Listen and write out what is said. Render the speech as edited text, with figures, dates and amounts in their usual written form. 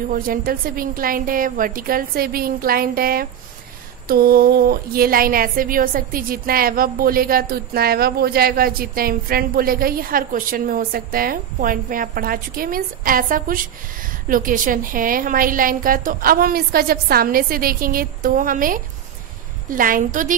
Horizontal से भी inclined है, वर्टिकल से भी इंक्लाइंड है। तो ये लाइन ऐसे भी हो सकती है, जितना एबव बोलेगा तो उतना एबव हो जाएगा, जितना इन फ्रंट बोलेगा, ये हर क्वेश्चन में हो सकता है। पॉइंट में आप पढ़ा चुके हैं, मीन्स ऐसा कुछ लोकेशन है हमारी लाइन का। तो अब हम इसका जब सामने से देखेंगे तो हमें लाइन तो दिख।